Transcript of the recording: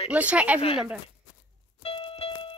Let's try every number.